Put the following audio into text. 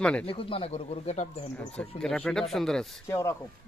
মানের। নিখুঁত মানে গরু, গরু গেটআপ দেখেন, গরু খুব সুন্দর। গেটআপ টেটআপ সুন্দর আছে। চেওড়া খুব।